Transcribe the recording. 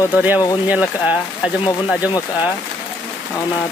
ᱫᱚᱨᱭᱟ ᱵᱟᱵᱚᱱ ᱧᱮᱞ ᱟᱠᱟᱫᱼᱟ, ᱟᱸᱡᱚᱢ ᱢᱟᱵᱚᱱ ᱟᱸᱡᱚᱢ ᱟᱠᱟᱫᱼᱟ᱾ ᱚᱱᱟ।